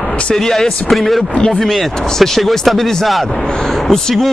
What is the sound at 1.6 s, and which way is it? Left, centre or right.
Speech, centre.